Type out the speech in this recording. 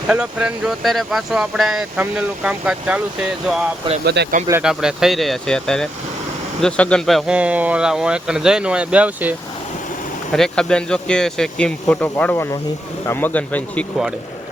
Hello friend, જો અત્યારે પાછો આપણે થંબનેલનું કામકાજ ચાલુ છે. જો આ આપણે બધા કમ્પ્લીટ આપણે થઈ રહ્યા છે અત્યારે. જો સગનભાઈ હોરા હું એકણ જઈને હું બેવશે. રેખાબેન જો કે છે કેમ ફોટો પાડવાનો છે, આ મગનભાઈને શીખવાડે.